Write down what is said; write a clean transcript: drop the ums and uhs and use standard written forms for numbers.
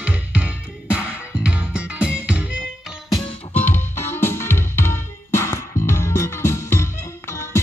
(no speech)